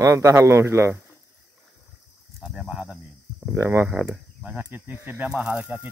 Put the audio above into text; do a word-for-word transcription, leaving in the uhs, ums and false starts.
Não, tava longe lá. Tá bem amarrada mesmo. Tá bem amarrada. Mas aqui tem que ser bem amarrada, que aqui.